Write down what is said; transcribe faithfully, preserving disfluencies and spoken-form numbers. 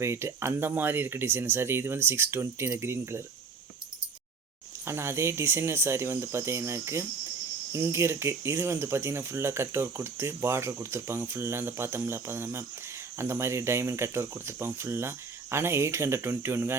Weight அந்த மாதிரி இருக்குது டிசைனர் சாரி. இது வந்து சிக்ஸ் டுவெண்ட்டி இந்த க்ரீன் கலர். ஆனால் அதே டிசைனர் சாரி வந்து பார்த்தீங்கன்னாக்கு இங்கே இருக்குது. இது வந்து பார்த்திங்கன்னா ஃபுல்லாக கட் ஒர்க் கொடுத்து பார்டர் கொடுத்துருப்பாங்க ஃபுல்லாக. அந்த பார்த்தோம்ல, பார்த்தோம்னா அந்த மாதிரி diamond cut work கொடுத்துருப்பாங்க ஃபுல்லாக. ஆனால் eight hundred twenty ஒன்றுங்க.